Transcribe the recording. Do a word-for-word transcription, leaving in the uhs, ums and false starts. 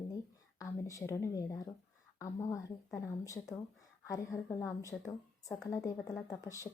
ఆమెను శరణు వేడారు. అమ్మవారు తన అంశతో, హరిహరుల అంశతో సకల దేవతల తపశ్శక్తి.